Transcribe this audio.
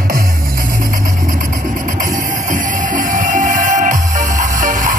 (no speech)